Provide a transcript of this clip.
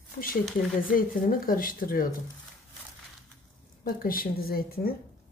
Bu şekilde zeytinimi karıştırıyordum. Bakın şimdi zeytini.